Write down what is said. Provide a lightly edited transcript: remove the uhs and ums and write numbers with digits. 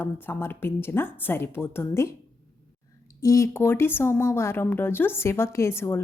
సమర్పించిన సరిపోతుంది. ఈ కోటి సోమవారం రోజు శివకేశవుల.